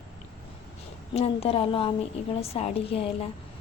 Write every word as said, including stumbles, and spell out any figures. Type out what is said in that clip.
नंतर आलो आम्ही इकडं साडी घ्यायला.